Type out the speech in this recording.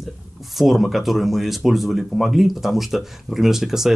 Формы, которые мы использовали, помогли, потому что, например, если касается